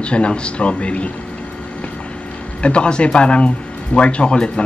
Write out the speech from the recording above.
Siya ng strawberry. Ito kasi parang white chocolate lang.